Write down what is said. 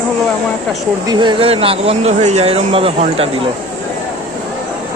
হলো এমন একটা সর্দি হয়ে গেলে নাক বন্ধ হয়ে যায়, এরকম ভাবে হর্নটা দিল।